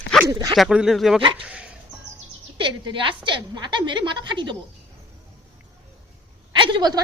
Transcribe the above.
চা করে দিলি না তুই আমাকে? তেড়ে তেড়ে আসছে, মাথা মেরে মাথা ফাটিয়ে দেবো। এই কিছু বলতে।